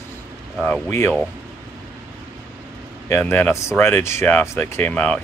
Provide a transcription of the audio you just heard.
wheel, and then a threaded shaft that came out.